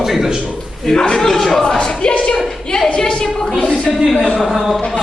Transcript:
Ты-то что? Перерыв до часу. Я ще У нас есть отдельная программа.